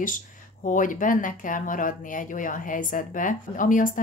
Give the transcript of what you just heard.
Is, hogy benne kell maradni egy olyan helyzetbe, ami aztán